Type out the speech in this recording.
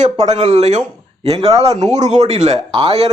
படங்கள்லையும் எங்களால் 100 கோடி இல்லை 1000.